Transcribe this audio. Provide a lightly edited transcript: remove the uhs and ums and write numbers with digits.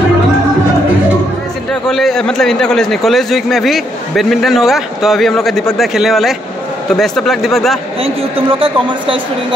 Inter college मतलब inter college नहीं, college week में अभी बैडमिंटन होगा, तो अभी हम लोग का दीपक दा खेलने वाला है। तो best of luck Deepak da. Thank you. तुम लोग का कॉमर्स का स्टूडेंट।